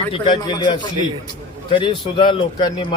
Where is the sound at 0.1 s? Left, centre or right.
Centre.